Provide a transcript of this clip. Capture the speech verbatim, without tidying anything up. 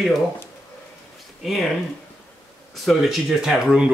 In so that you just have room to